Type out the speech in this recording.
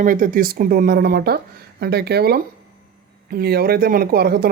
అయితే తీసుకుంటూ ఉన్నారన్నమాట. అంటే కేవలం ఎవరైతే మనకు అర్హత